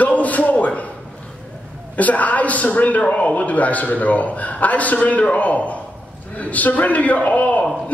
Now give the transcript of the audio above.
Go forward. And say, I surrender all. What do I surrender all? I surrender all. Surrender your all.